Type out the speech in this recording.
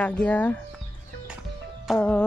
आ गया।